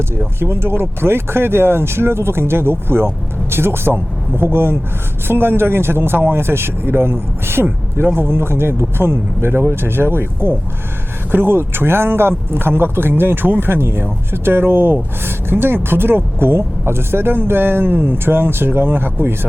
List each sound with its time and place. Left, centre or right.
0.3 s speech: right